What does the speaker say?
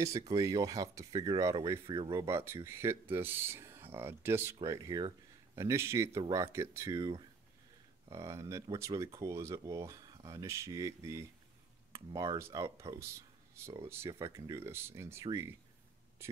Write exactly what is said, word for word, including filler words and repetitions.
Basically, you'll have to figure out a way for your robot to hit this uh, disc right here, initiate the rocket to, uh, and that what's really cool is it will initiate the Mars outpost. So let's see if I can do this in three,